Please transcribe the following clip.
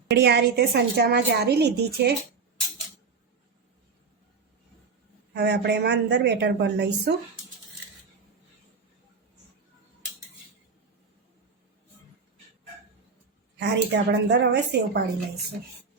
આ રીતે સંચામાં જારી લીધી છે. હવે આપણે એમાં અંદર બેટર ભર લઈશું. આ રીતે આપણે અંદર હવે સેવ પાડી લઈશું.